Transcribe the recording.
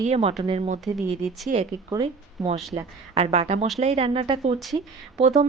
দিয়ে মটনের মধ্যে দিয়ে দিচ্ছি এক এক করে মশলা। আর বাটা মশলাই রান্নাটা করছি। প্রথমে।